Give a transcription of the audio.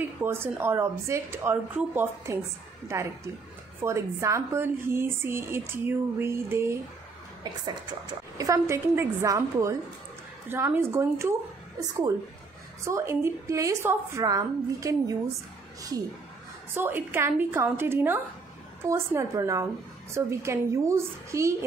Person or object or group of things directly. For example, he, she, it, you, we, they, etc. If I'm taking the example, Ram is going to school. So in the place of Ram, we can use he. So it can be counted in a personal pronoun. So we can use he.